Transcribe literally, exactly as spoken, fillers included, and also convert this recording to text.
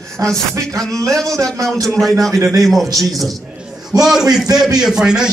And speak and level that mountain right now in the name of Jesus. Lord, if there be a financial